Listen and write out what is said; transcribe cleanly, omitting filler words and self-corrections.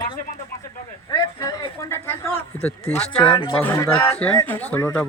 এটা 30টা বাঁশ বাঁধা হচ্ছে, 16টা।